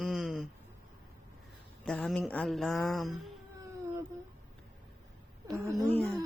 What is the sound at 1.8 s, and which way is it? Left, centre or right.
Speech, centre.